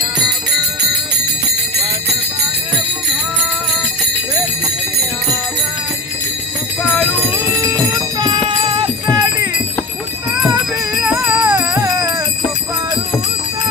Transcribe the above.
वाट पाहे उभा भेटीची आवडी, कृपाळू तातडी उतावीळ, कृपाळू.